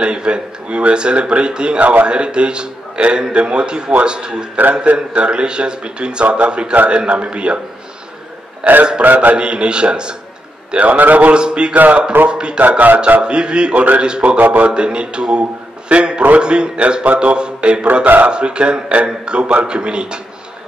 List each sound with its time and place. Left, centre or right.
0.0 s a man's voice: right
8.6 s a man's voice: right
9.4 s a man's voice: right
10.8 s a man's voice: right
11.3 s a man's voice: right
11.7 s a man's voice: right
12.3 s a man's voice: right
12.5 s speech: right
13.2 s a man's voice: right
14.4 s a man's voice: right
14.7 s a man's voice: right
18.0 s speech: right
18.3 s a man's voice: right